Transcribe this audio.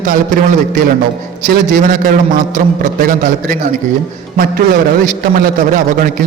താല്പര്യമുള്ള വ്യക്തികളുണ്ടാവും. ചില ജീവനക്കാരോട് മാത്രം പ്രത്യേകം താല്പര്യം കാണിക്കുകയും മറ്റുള്ളവരെ, അത് ഇഷ്ടമല്ലാത്തവരെ അവഗണിക്കുകയും.